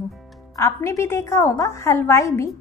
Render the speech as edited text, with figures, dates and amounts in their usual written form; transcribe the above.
आपने भी देखा होगा हलवाई भी।